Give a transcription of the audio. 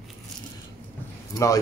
No.